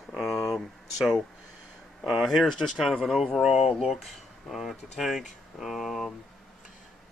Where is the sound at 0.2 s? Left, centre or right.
Centre.